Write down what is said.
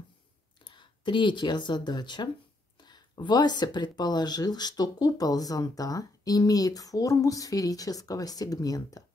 Третья задача. Вася предположил, что купол зонта имеет форму сферического сегмента.